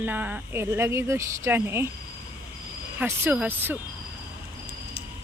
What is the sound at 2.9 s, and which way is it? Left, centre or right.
Speech, centre.